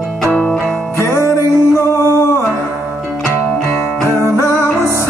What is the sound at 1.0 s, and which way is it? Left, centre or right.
Music, left.